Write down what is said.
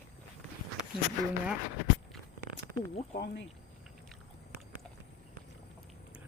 ดูเนื้อ โอ้โหกองนี่